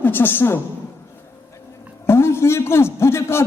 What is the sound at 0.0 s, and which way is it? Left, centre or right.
Speech, left.